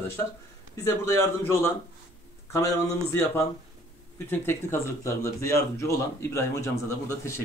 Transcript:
Arkadaşlar. Bize burada yardımcı olan, kameramanlığımızı yapan, bütün teknik hazırlıklarında bize yardımcı olan İbrahim hocamıza da burada teşekkür.